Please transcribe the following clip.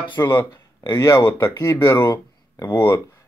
Капсулах. Я вот такие беру. Вот.